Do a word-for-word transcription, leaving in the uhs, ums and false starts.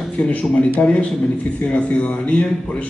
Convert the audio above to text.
Acciones humanitarias en beneficio de la ciudadanía, por eso.